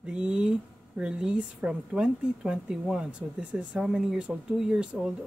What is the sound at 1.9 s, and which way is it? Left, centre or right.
Speech, centre.